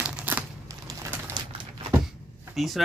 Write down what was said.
तीसरा।